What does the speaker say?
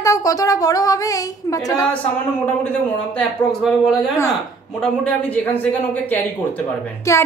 তাও কতটা বড় হবে এই বাচ্চাটা? এটা সামান্য মোটামুটি দেখুন, ওরকম তো অ্যাপ্রক্স ভাবে বলা যায় না, মোটামুটি আপনি যেখান সেখানে ওকে ক্যারি করতে পারবেন।